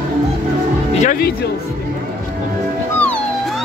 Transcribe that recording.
Я видел.